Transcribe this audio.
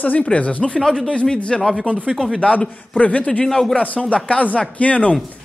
Essas empresas. No final de 2019, quando fui convidado para o evento de inauguração da Casa Canon,